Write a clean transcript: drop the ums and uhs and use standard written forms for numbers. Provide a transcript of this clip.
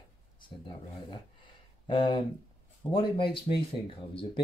Said that right there. And what it makes me think of is a bit